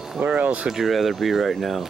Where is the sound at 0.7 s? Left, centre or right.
Centre.